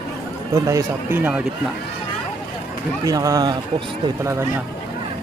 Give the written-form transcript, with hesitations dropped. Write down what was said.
Doon tayo sa pinakagitna. Yung pinaka poste talaga niya.